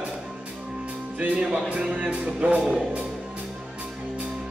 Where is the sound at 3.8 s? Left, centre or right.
Centre.